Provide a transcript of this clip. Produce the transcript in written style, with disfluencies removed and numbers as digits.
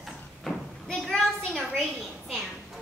The girls sing a radiant sound.